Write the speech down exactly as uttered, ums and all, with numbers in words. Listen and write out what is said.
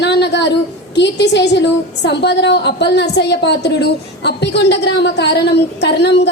నాన్నగారు కీర్తిశేషులు సంపదరావు అప్పల్ నర్సయ్య పాత్రుడు అప్పికొండ గ్రామ కారణం కరణం.